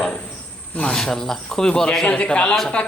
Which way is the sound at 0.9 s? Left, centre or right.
Centre.